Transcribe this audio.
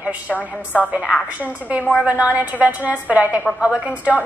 Has shown himself in action to be more of a non-interventionist, but I think Republicans don't.